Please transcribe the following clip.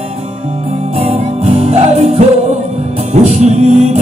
Далеко ушли.